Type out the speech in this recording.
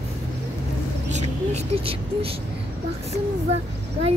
Çıkmış da çıkmış. Baksanıza.